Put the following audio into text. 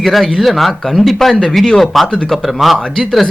இல்லைன்னா கண்டிப்பா இந்த வீடியோவை பார்த்ததுக்கு அப்புறமா அஜித்.